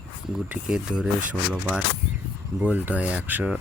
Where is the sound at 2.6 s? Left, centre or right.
Right.